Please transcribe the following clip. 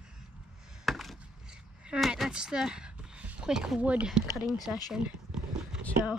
Alright, that's the quick wood cutting session. So.